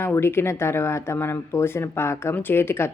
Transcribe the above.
ఉడికిన తర్వాత మనం పోసిన పాకం చేతికి.